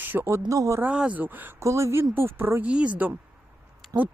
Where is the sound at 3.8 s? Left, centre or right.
Centre.